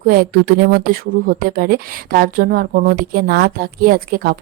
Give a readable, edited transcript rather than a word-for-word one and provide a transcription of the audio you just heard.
এক দুদিনের মধ্যে শুরু হতে পারে, তার জন্য আর কোনো দিকে না তাকিয়ে আজকে কাপড়।